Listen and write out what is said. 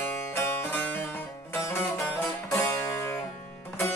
(no speech)